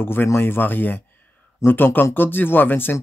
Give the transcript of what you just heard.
Le gouvernement ivoirien. Notons qu'en Côte d'Ivoire, 25